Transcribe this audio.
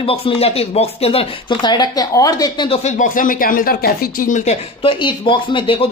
Box मिल जाती है इस बॉक्स के अंदर। तो साइड रखते हैं और देखते हैं दोस्तों इस बॉक्स में हमें क्या मिलता है और कैसी चीज मिलती है। तो इस बॉक्स में देखो।